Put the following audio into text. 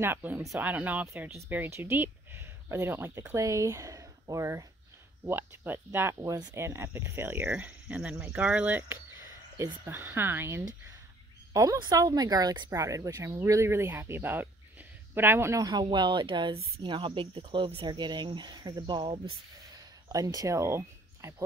Not bloom. So I don't know if they're just buried too deep or they don't like the clay or what, but that was an epic failure. And then my garlic is behind. Almost all of my garlic sprouted, which I'm really, really happy about. But I won't know how well it does, you know, how big the cloves are getting or the bulbs until I pull.